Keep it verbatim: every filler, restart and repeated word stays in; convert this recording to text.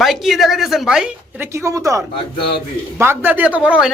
ভাই কি দেখা দিয়েছেন ভাই? এটা কি কবুতর? বাগদাদি। বাগদাদি এত বড় হয় না।